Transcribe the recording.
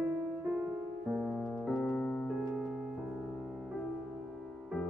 (no speech)